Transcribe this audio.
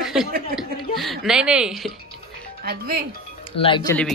नहीं नहीं, लाइट चली भी।